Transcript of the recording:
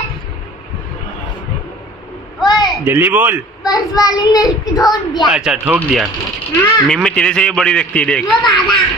जल्दी बोल। बस वाले ने ठोक दिया। अच्छा ठोक दिया। हाँ। मिम्मी तेरे से ही बड़ी दिखती है देख।